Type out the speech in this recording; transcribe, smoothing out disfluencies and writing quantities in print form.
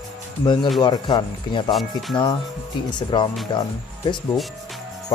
Mengeluarkan kenyataan fitnah di Instagram dan Facebook.